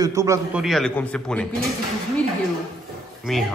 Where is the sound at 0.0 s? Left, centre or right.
Centre.